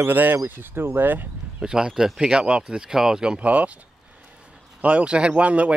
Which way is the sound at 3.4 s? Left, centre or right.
Right.